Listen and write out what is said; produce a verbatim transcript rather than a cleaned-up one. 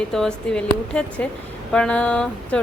તો હસ્તી વહેલી ઉઠે જ છે, પણ જો.